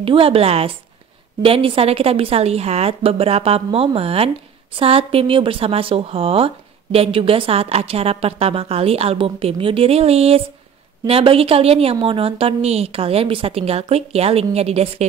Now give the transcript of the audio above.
12. Dan di sana kita bisa lihat beberapa momen saat PMU bersama Suho dan juga saat acara pertama kali album PMU dirilis. Nah, bagi kalian yang mau nonton nih, kalian bisa tinggal klik ya linknya di deskripsi.